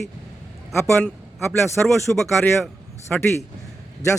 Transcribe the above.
आपण आपल्या सर्व शुभ कार्यासाठी.